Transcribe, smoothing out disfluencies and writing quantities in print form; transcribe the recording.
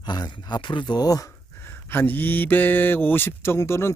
앞으로도 한 250 정도는.